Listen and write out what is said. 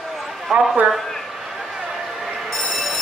All clear.